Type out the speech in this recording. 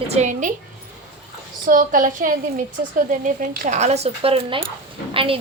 చేయండి. So collection అనేది miss చేసుకోవద్దండి ఫ్రెండ్స్, చాలా సూపర్ ఉన్నాయి. అండ్.